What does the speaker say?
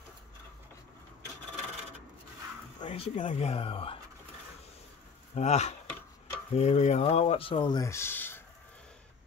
Where's it going to go? Ah, here we are. What's all this?